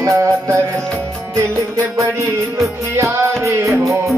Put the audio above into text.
ना तरस दिल के बड़ी दुखियारी हूँ।